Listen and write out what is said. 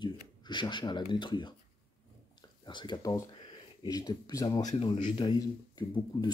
Dieu. Je cherchais à la détruire. Verset 14. Et j'étais plus avancé dans le judaïsme que beaucoup de